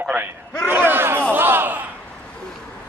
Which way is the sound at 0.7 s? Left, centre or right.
Right.